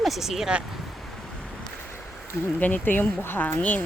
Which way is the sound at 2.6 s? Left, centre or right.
Left.